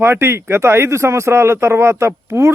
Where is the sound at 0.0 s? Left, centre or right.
Right.